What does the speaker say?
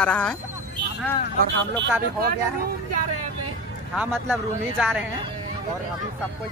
रहा है और हम लोग का भी हो गया है। हाँ मतलब रूम ही जा रहे हैं और अभी सबको।